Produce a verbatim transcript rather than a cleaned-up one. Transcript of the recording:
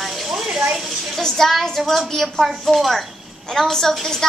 If this dies, there will be a part four. And also, if this dies.